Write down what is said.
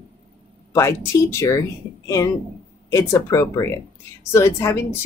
by teacher, and it's appropriate. So it's having